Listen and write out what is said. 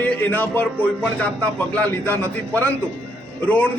એના પર કોઈ પણ જાતના પગલાં લીધા નથી, પરંતુ રોડ.